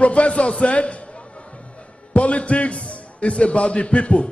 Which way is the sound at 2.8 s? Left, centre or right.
Left.